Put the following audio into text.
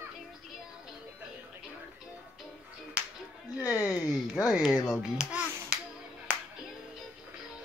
Yay! Go ahead, Loki.